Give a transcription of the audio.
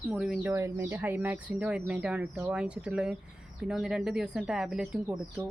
മുറിവിൻ്റെ ointment, ഹൈമാക്സിൻ്റെ ഓയിൽമെൻറ്റാണ് കേട്ടോ വാങ്ങിച്ചിട്ടുള്ളത്. പിന്നെ 1-2 ദിവസം ടാബ്ലറ്റും കൊടുത്തു.